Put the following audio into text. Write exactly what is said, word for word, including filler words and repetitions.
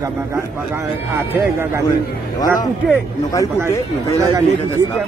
À terre, regarder, écouter. Nous allons écouter, nous allons écouter.